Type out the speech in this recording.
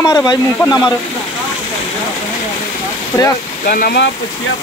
मारे भाई, मुंह पर ना मारे। प्रयास का नमा।